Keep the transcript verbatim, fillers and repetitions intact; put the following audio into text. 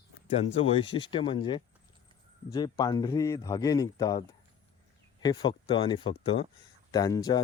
त्यांचं वैशिष्ट्य म्हणजे जे पांढरी धागे निघतात, हे फक्त आणि फक्त त्यांच्या.